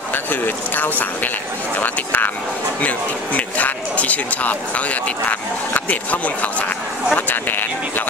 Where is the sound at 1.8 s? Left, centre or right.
Left.